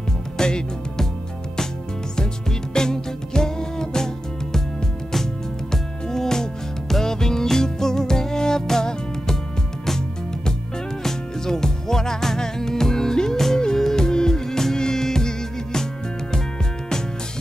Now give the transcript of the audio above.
Baby, since we've been together, ooh, loving you forever is what I need.